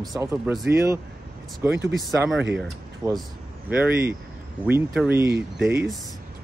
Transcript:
South of Brazil. It's going to be summer here. It was very wintry days.